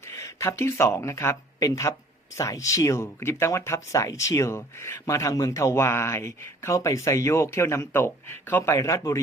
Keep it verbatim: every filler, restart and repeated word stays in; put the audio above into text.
ทัพที่สองนะครับเป็นทัพสายชิลกระจิบตั้งว่าทัพสายชิล มาทางเมืองทวาย เข้าไปไซโยกเที่ยวน้ำตก เข้าไปราชบุรี